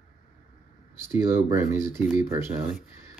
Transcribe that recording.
Steelo Brim, he's a TV personality.